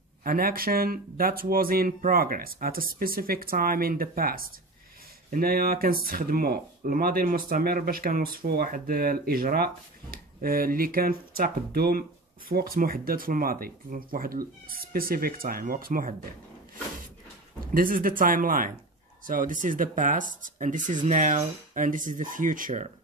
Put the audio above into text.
An action that was in progress at a specific time in the past. هنايا كنستخدموا الماضي المستمر باش كنوصفوا واحد الاجراء اللي كان في التقدم في وقت محدد في الماضي، في واحد specific time، وقت محدد. This is the timeline. So this is the past and this is now and this is the future.